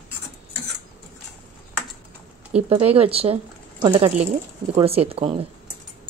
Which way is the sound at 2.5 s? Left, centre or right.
Centre.